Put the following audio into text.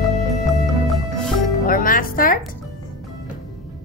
Or mustard.